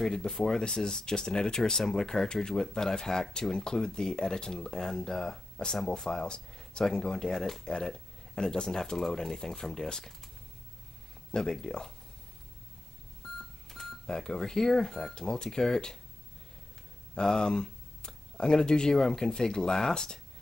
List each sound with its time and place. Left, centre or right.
0.0 s speech: centre
11.3 s speech: centre
13.2 s a sound: centre
13.7 s telephone dialing: centre
14.0 s speech: centre
15.1 s speech: centre
17.1 s speech: centre